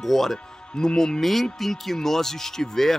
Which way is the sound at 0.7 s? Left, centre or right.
Centre.